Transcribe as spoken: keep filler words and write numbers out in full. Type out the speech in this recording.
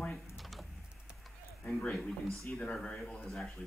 And great, we can see that our variable has actually